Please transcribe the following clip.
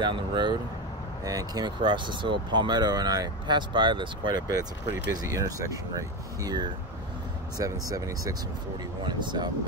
Down the road and came across this little palmetto, and I passed by this quite a bit. It's a pretty busy intersection right here, 776 and 41 in South.